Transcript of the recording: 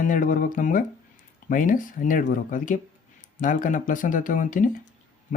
12 ಬರ್ಬೇಕು ನಮ್ಗೆ? ಮೈನಸ್ 12 ಬರ್ಬೇಕು. ಅದಕ್ಕೆ ನಾಲ್ಕನ್ನು ಪ್ಲಸ್ ಅಂತ ತೊಗೊತೀನಿ.